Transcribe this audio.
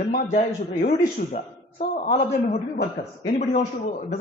Janma Jaya Shudra, everybody is Shudra. So all of them have to be workers. Anybody who wants to doesn't.